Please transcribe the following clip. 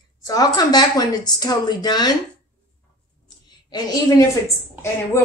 So I'll come back when it's totally done. And even if it's, and it will.